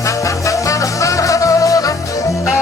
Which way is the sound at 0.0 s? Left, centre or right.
Left.